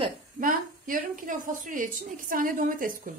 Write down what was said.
Ben yarım kilo fasulye için 2 tane domates kullanıyorum.